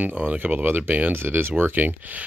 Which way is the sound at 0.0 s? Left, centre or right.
Right.